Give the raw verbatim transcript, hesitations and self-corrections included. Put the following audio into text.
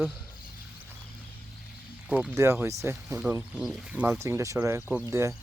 কোপ দেওয়া হয়েছে এবং মালচিংটা সরায় কোপ দেওয়া।